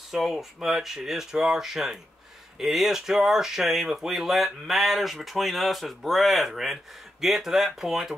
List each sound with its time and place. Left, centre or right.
0.1 s speech: centre